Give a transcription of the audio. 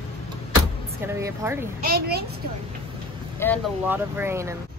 It's gonna be a party. And rainstorm. And a lot of rain. And